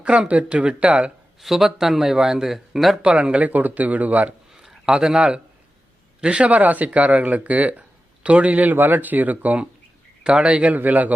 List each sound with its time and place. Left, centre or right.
0.0 s speech: right
1.4 s a man's voice: centre
3.0 s speech: right
4.5 s a sound: centre
6.1 s speech: right